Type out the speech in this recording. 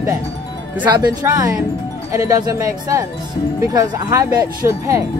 HiBet. Because I've been trying and it doesn't make sense because HiBet should pay.